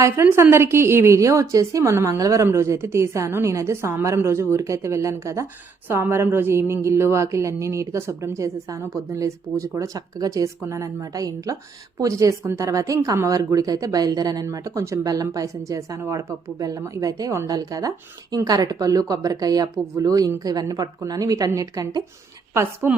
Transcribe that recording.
Hi friends అందరికీ, ఈ video వచ్చేసి మొన్న మంగళవారం రోజు అయితే తీశాను. నేనైతే సోమవారం రోజు ఊరికైతే వెళ్ళాను కదా. సోమవారం రోజు ఈవినింగ్ ఇల్లు వాకిళ్ళు అన్నీ నీట్గా శుభ్రం చేసేసాను. పొద్దున్న లేచి పూజ కూడా చక్కగా చేసుకున్నాను అనమాట. ఇంట్లో పూజ చేసుకున్న తర్వాత ఇంకా అమ్మవారి గుడికి అయితే బయలుదేరాను అనమాట. కొంచెం బెల్లం పాయసం చేశాను, వడపప్పు బెల్లం ఇవైతే వండాలి కదా. ఇంకా అరటిపళ్ళు, కొబ్బరికాయ, పువ్వులు ఇంకా ఇవన్నీ పట్టుకున్నాను. వీటన్నిటికంటే పసుపు.